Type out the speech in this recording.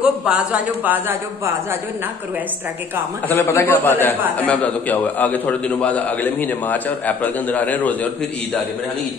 बाज आ जाओ, बाज आ जाओ, बाज आ जाओ, ना करो इस तरह के काम। असल में पता क्या बात है, अब मैं बता दूं क्या हुआ। आगे थोड़े दिनों बाद अगले महीने मार्च और अप्रैल के अंदर आ रहे हैं रोजे और फिर ईद आ रही है। मेरे ख्याल ईद।